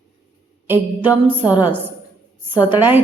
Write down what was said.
એકદમ સરસ સતળાઈ.